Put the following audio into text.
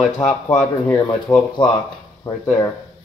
My top quadrant here, my 12 o'clock, right there.